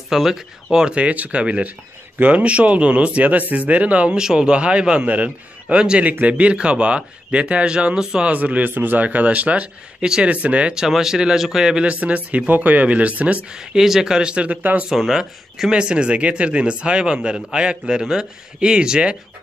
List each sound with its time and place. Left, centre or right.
0.1 s speech: centre
0.9 s a man's voice: right
4.2 s a man's voice: centre
8.3 s a man's voice: right
10.0 s speech: centre
10.3 s a man's voice: right
10.7 s speech: centre
11.9 s a man's voice: right
13.5 s speech: centre
14.6 s speech: right
14.9 s speech: centre
15.7 s a man's voice: centre